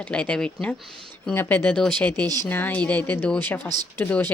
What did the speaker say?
అట్లయితే పెట్టిన. ఇంకా పెద్ద దోశ అయితే వేసిన. ఇదైతే దోశ ఫస్ట్ దోశ.